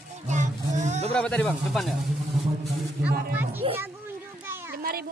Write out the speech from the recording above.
Lu berapa tadi, Bang? Ceban ya? Aku kasih jagung juga ya. 5.000.